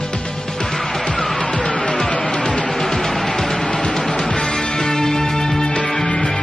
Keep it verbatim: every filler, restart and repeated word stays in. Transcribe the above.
(no speech)